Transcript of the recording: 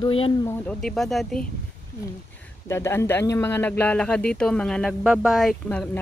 Duyan mo. O, di ba, Daddy? Dadaan-daan yung mga naglalakad dito, mga nagbabike,